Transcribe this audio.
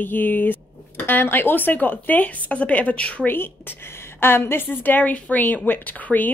Use. I also got this as a bit of a treat. This is dairy-free whipped cream.